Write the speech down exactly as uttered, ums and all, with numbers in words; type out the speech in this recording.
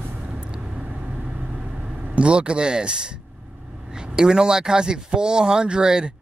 Look at this. Even though that cost you four hundred.